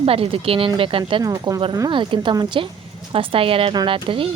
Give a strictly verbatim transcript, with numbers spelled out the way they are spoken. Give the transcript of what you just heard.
ಬರ್ರಿ, ಇದಕ್ಕೆ ಏನೇನು ಬೇಕಂತ ನೋಡ್ಕೊಂಬರೋಣ. ಅದಕ್ಕಿಂತ ಮುಂಚೆ ಹೊಸ್ದಾಗಿ ಯಾರ್ಯಾರು ನೋಡತ್ತೀರಿ.